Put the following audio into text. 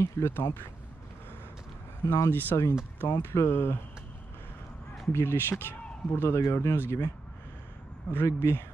Le Temple. Nandi Savin Temple birleşik. Burada da gördüğünüz gibi rugby.